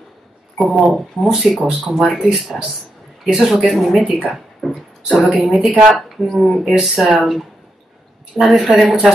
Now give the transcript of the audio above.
Como músicos, como artistas. Y eso es lo que es Mimética. Solo que Mimética es la mezcla de muchas